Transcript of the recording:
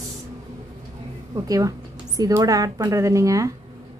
ஓகேவா? இதோட ஆட் பண்ணுறது நீங்கள்.